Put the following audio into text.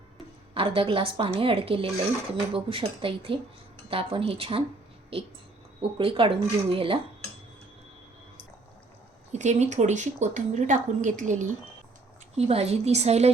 अर्धा ग्लास पाणी ॲड केलेलं आहे, तुम्ही बघू शकता इथे. आता आपण हे छान एक उकळी काढून घेऊ याला. इथे मी थोडीशी कोथिंबीर टाकून घेतलेली. ही भाजी दिसायला.